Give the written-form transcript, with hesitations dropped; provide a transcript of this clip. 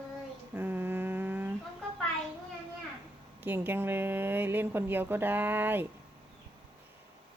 ย อืม มันก็ไปเนี่ย เก่งจังเลย เล่นคนเดียวก็ได้